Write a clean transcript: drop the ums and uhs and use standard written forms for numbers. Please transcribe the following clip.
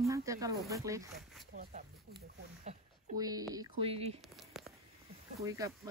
น่าจะกระโหลกเล็กๆ โทรศัพท์หรือคุยกับคน คุยกับ